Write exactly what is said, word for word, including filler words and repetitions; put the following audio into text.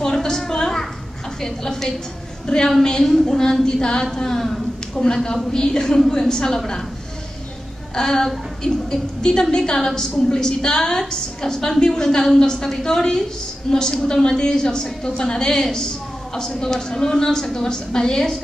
Fort Esplà ha fet, l'ha fet realment una entitat eh, com la que avui podem celebrar. Eh, i, i dir també que les complicitats que es van viure en cada un dels territoris no ha sigut el mateix el sector Penedès, el sector Barcelona, el sector Vallès.